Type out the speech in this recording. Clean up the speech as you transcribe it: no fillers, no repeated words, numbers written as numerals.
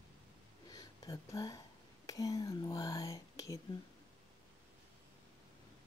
The black and white kitten.